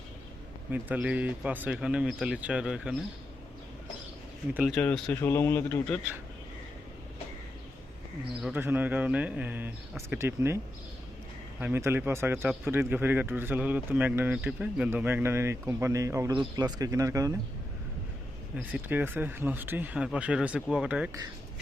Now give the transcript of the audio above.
মিতালি 5 এখানে, মিতালি 4 এখানে। মিতালি 4 হচ্ছে 16 মূলত রুটের, রোটেশনের কারণে আজকে টিপ নেই। আর মিতালি 5 আগে চাঁদপুর ঈদগাহ ফেরিঘাট রুটে চলাচল করতো ম্যাগনানের টিপে, কিন্তু ম্যাগনানের কোম্পানি অগ্রদূত প্লাসকে কেনার কারণে ছিটকে গেছে লঞ্চটি। আর পাশে রয়েছে কুয়াকাটা 1।